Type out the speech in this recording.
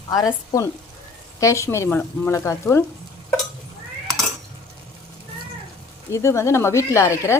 அரை ஸ்பூன் காஷ்மீரி மிளகாத்தூள். இது வந்து நம்ம வீட்டில் அரைக்கிற